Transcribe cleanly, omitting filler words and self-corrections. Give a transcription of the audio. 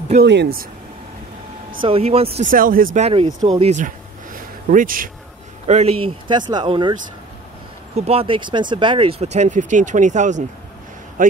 Billions. So he wants to sell his batteries to all these rich early Tesla owners who bought the expensive batteries for 10, 15, 20,000. Are you